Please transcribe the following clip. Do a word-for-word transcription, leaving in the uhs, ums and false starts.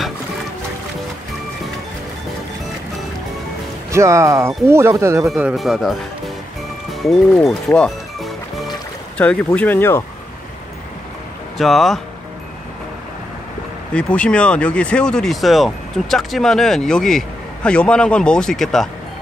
자, 오, 잡았다, 잡았다, 잡았다, 잡았다. 오, 좋아. 자, 여기 보시면요. 자, 여기 보시면 여기 새우들이 있어요. 좀 작지만은 여기 한 요만한 건 먹을 수 있겠다.